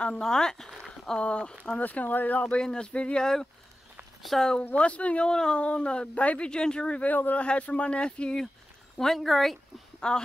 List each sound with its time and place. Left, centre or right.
0.0 s speech: centre
0.8 s a sound: centre
1.2 s speech: left
1.8 s speech: left
2.5 s speech: centre
5.3 s speech: centre
8.9 s speech: centre
9.9 s speech: centre